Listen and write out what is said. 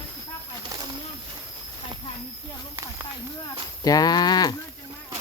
จ้า